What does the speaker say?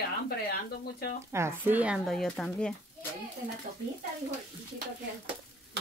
Hambre ando mucho. Así ando yo también. La topita, dijo el chiquito que.